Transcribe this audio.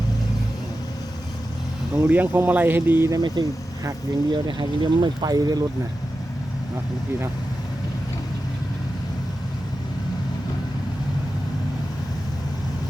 ต้องเลี้ยงพวงมาลัยให้ดีนะไม่ใช่หักอย่างเดียวนะหักอย่างเดียวไม่ไปเลยรถนะ เนาะพี่นะ